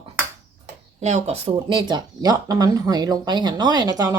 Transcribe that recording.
แล้วก็สูตรนี้จะเหยาะน้ำมันหอยลงไปแหมน้อยนะเจ้าเนาะ